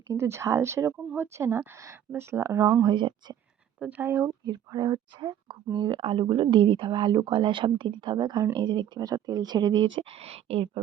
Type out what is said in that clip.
কিন্তু ঝাল সেরকম হচ্ছে না, ব্যাস রঙ হয়ে যাচ্ছে। তো যাই হোক, এরপরে হচ্ছে ঘুগনির আলুগুলো দিয়ে দিতে হবে, আলু কলাই সব দিয়ে দিতে হবে, কারণ এই যে দেখতে পাচ্ছ তেল ছেড়ে দিয়েছে। এরপর।